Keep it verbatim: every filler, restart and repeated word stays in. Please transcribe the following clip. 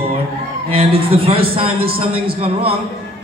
And it's the first time that something's gone wrong.